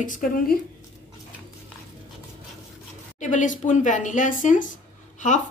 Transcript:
Mix करूंगी। Table spoon vanilla essence, half